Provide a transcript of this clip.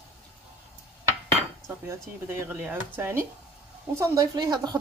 صافي تيبدا يغلي عاوتاني، وتنضيف ليه هاد.